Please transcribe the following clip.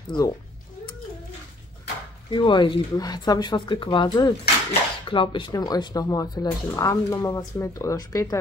So. Jo, ihr Lieben, jetzt habe ich was gequasselt. Ich glaube, ich nehme euch nochmal vielleicht im Abend nochmal was mit oder später.